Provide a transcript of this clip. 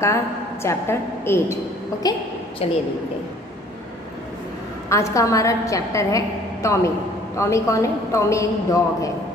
का chapter 8। Okay, चलिए देखते हैं। आज का हमारा चैप्टर है टॉमी। टॉमी कौन है? टॉमी एक डॉग है।